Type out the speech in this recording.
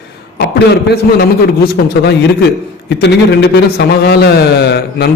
அப்படி அவர் பேசும்போது நமக்கு ஒரு கூஸ் பம்ப்ஸாக தான் இருக்கு. இத்தனைக்கும் ரெண்டு பேரும் சமகால நண்பர்கள்.